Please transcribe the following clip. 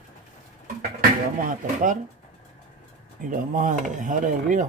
Lo vamos a tapar y lo vamos a dejar hervir.